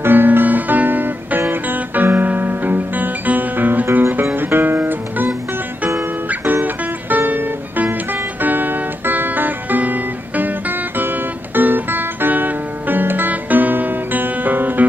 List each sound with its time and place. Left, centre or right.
0.0 s music: right